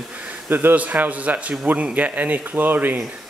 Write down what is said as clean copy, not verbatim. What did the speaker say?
that those houses actually wouldn't get any chlorine.